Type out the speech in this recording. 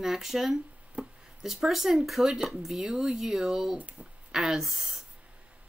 Connection. This person could view you as